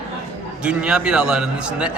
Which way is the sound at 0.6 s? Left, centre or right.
Centre.